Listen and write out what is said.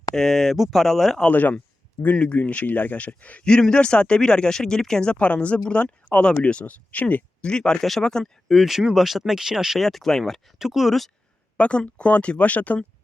bu paraları alacağım. Günlük günlük şekilde arkadaşlar. 24 saatte bir arkadaşlar gelip kendinize paranızı buradan alabiliyorsunuz. Şimdi VIP arkadaşlar, bakın ölçümü başlatmak için aşağıya tıklayın var. Tıklıyoruz. Bakın kuantif başlatın.